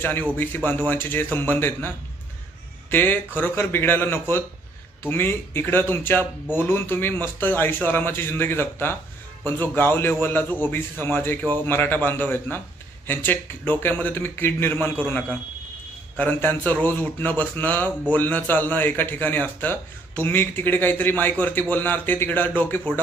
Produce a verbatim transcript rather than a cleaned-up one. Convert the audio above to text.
आणि ओबीसी बांधवांचे जे संबंध आहेत ना, ते खरोखर बिघडायला नकोत. तुम्ही इकडं तुमच्या बोलून तुम्ही मस्त आयुष्य आरामाची जिंदगी जगता, पण जो गाव लेवलला जो ओबीसी समाज आहे किंवा मराठा बांधव आहेत ना, ह्यांच्या डोक्यामध्ये तुम्ही कीड निर्माण करू नका. कारण त्यांचं रोज उठणं, बसणं, बोलणं, चालणं एका ठिकाणी असतं. तुम्ही तिकडे काहीतरी माईकवरती बोलणार, ते तिकडं डोके फोडा.